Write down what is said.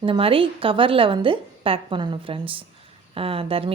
இந்த மாதிரி கவரில் வந்து பேக் பண்ணணும் ஃப்ரெண்ட்ஸ். தர்மி.